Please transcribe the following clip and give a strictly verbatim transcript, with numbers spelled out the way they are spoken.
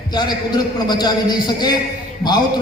ત્યારે કુદરત પણ બચાવી નહીં શકે. માવતર.